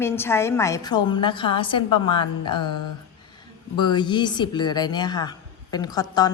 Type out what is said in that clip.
มินใช้ไหมพรมนะคะ เส้นประมาณ เบอร์ 20 หรืออะไรเนี่ยค่ะ เป็น cotton.